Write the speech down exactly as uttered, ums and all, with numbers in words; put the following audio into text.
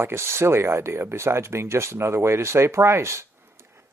Like a silly idea, besides being just another way to say price.